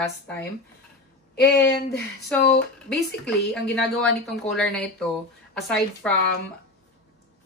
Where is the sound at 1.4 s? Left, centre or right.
Left.